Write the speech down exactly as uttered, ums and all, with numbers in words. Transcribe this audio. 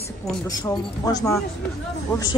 Секунду, що можна вообще.